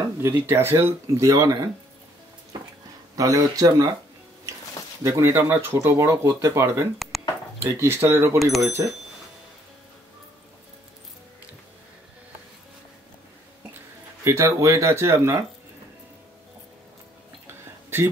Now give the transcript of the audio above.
যদি ট্যাসেল দেওয়া নেন তাহলে হচ্ছে আপনার দেখুন এটা আপনার ছোট বড় করতে পারবেন, এই ক্রিস্টালের ওপরই রয়েছে। এটার ওয়েট আছে আপনার 3.